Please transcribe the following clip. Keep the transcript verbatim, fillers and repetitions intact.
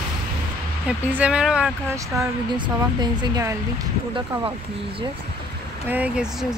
Hepinize merhaba arkadaşlar. Bugün sabah denize geldik. Burada kahvaltı yiyeceğiz ve gezeceğiz.